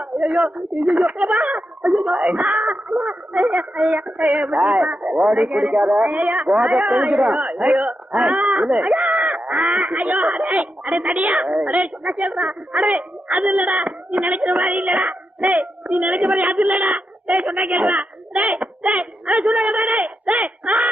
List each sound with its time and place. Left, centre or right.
0.0 s speech: right